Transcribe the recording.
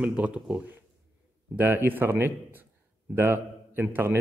البروتوكول. ده ايثرنت، ده انترنت.